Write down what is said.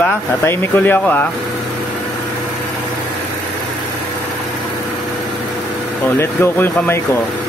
Tatahimik uli ako ha. Oh, let go ko yung kamay ko.